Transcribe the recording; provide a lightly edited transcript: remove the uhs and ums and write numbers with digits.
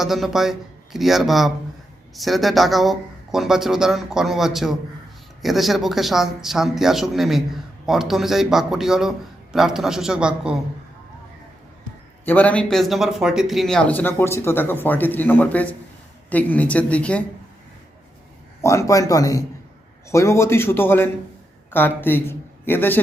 প্রাধান্য পায় ক্রিয়ার ভাব। ছেলেদের ডাকা হোক কোন বাচ্যের উদাহরণ? কর্মবাচ্য। এদেশের বুকে শান্তি আসুক নেমে, অর্থ অনুযায়ী বাক্যটি হলো প্রার্থনাসূচক বাক্য। এবার আমি পেজ নম্বর 43 নিয়ে আলোচনা করছি। তো দেখো, 43 নম্বর পেজ, ঠিক নিচের দিকে 1.1-এ হৈমবতী সুত হলেন কার্তিক। এদেশে।